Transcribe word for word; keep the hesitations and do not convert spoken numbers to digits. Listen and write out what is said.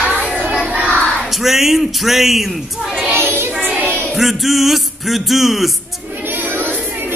Train, trained. Produce, produced.